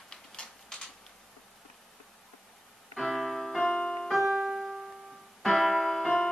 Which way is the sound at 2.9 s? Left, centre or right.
Centre.